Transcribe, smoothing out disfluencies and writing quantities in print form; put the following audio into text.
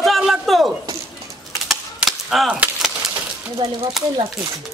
चार लगतो। आ बाली ओते लगतै।